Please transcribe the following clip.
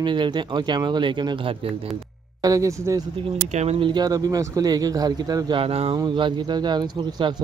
में चलते हैं और कैमरा को लेकर अपने घर चलते हैं। जैसे कि मुझे कैमरा मिल गया और अभी मैं इसको लेकर घर की तरफ जा रहा हूँ। घर की तरफ जा रहा हूँ, इसको कुछ रख।